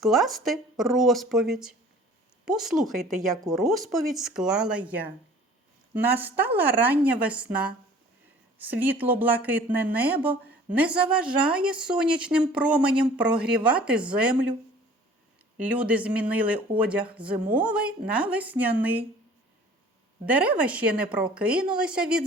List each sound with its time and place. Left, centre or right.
0.0 s a woman's voice: centre
15.5 s speech: centre
20.2 s speech: centre